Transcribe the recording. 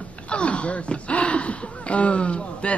Oh, that.